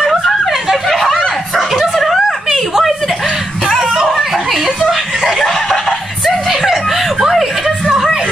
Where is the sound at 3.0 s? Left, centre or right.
Centre.